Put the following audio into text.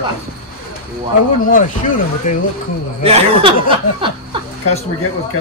Wow. I wouldn't want to shoot them, but they look cool as hell. Customer get with customer.